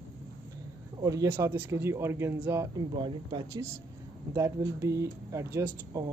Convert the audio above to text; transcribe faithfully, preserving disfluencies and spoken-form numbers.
और ये साथ इसके जी organza embroidered patches that will be adjust.